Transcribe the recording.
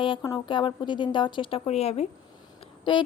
এখন ওকে আবার প্রতিদিন দেওয়ার চেষ্টা করি আমি। তো।